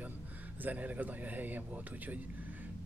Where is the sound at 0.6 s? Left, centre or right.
Right.